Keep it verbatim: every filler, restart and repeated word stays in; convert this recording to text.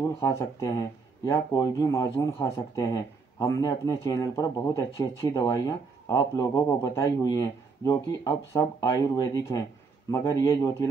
खा सकते हैं या कोई भी माजून खा सकते हैं। हमने अपने चैनल पर बहुत अच्छी अच्छी दवाइयाँ आप लोगों को बताई हुई हैं, जो कि अब सब आयुर्वेदिक हैं। मगर ये ज्योति।